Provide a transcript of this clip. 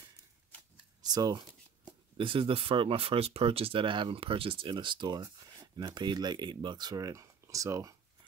So this is my first purchase that I haven't purchased in a store, and I paid like $8 for it. So.